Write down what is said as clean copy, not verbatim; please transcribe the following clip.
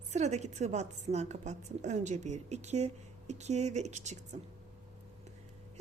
Sıradaki tığ battısından kapattım. Önce 1, 2, 2 ve 2 çıktım.